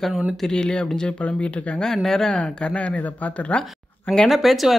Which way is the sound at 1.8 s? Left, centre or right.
Centre.